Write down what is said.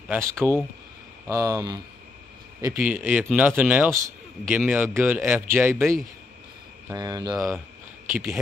That's cool. If nothing else, give me a good FJB and keep your